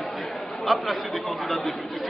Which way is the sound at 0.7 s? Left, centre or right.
Centre.